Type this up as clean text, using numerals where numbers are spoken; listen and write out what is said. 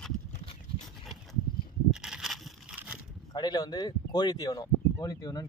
கடையில் வந்து கோழி தீவனம்.